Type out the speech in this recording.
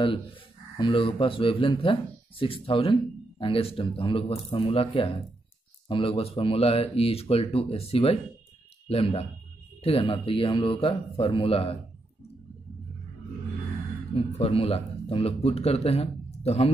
हम लोगों के पास वेवलेंथ है 6000 एंगस्ट्रम। तो हम लोग के पास फार्मूला क्या है, हम लोग के पास फार्मूला है E equal to S C by lambda, ठीक है ना। तो ये हम लोगों का फार्मूला है, फार्मूला तो हम लोग पुट करते हैं। तो हम।